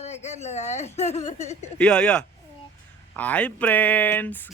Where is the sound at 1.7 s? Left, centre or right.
Centre.